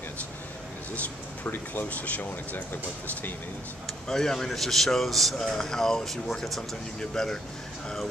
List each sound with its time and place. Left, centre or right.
1.4 s speech: left
3.8 s speech: centre